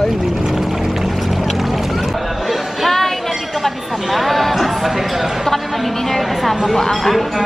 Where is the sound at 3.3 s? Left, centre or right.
Centre.